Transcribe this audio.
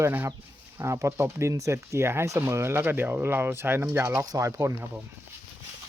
นะครับ พอตบดินเสร็จเกลี่ยให้เสมอแล้วก็เดี๋ยวเราใช้น้ำยาล็อกซอยพ่นครับผม